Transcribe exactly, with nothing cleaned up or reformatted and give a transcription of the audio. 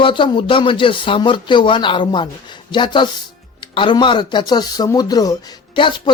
महत्वाचा मुद्दा म्हणजे सामर्थ्यवान आरमार, ज्याचा आरमार त्याचा समुद्र त्याच.